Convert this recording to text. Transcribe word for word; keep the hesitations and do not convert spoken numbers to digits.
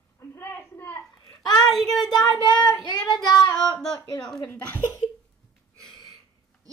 I'm placing it. Ah, you're gonna die now. You're gonna die. Oh, no, you're not gonna die.